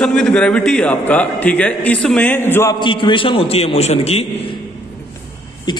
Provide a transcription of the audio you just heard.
With gravity है आपका, ठीक है। इसमें जो आपकी इक्वेशन होती है मोशन की,